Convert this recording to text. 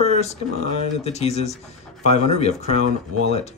Purse, come on, at the teases. 500, we have Crown Wallet.